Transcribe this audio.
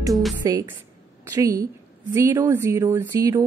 2 6 3 0 0 0.